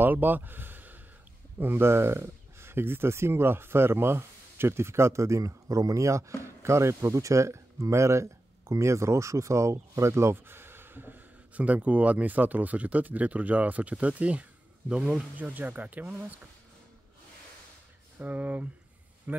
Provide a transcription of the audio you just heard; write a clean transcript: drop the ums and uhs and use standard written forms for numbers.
Alba, unde există singura fermă certificată din România care produce mere cu miez roșu sau Red Love. Suntem cu administratorul societății, directorul general al societății, domnul George Agache, mă numesc.